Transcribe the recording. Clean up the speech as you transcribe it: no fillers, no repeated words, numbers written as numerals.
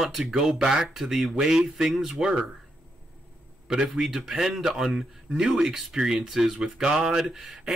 To go back to the way things were. But if we depend on new experiences with God